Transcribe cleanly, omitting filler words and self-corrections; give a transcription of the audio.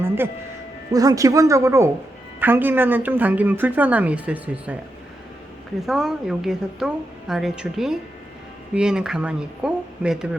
우선 기본적으로 당기면은 좀 당기면 불편함이 있을 수 있어요. 그래서 여기에서 또 아래 줄이 위에는 가만히 있고 매듭을.